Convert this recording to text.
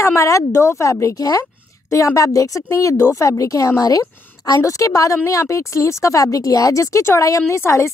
हमारा दो फैब्रिक है, तो यहाँ पे आप देख सकते हैं ये दो फैब्रिक है हमारे। एंड उसके बाद हमने यहाँ पे एक स्लीव्स का फैब्रिक लिया है जिसकी चौड़ाई हमने साढ़े